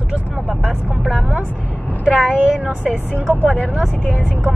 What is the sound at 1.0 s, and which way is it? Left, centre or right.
Speech, right.